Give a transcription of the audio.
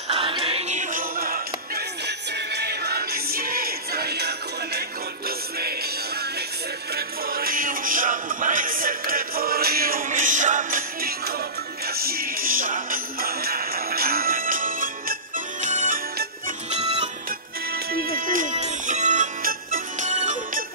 A ne njihova. Bez djece nema ni svijeta, iako nekom to smeta. Nek se pretvori u žabu, ma nek se pretvori u miša i ko ga šiša.